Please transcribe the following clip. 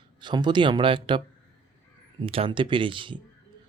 সম্প্রতি আমরা একটা জানতে পেরেছি।